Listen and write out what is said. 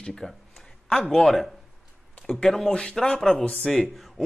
Agora, eu quero mostrar para você.